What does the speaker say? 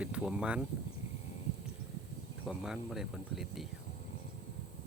เป็นท่วมมัน ท่วมมันบ่ได้ผลผลิตดี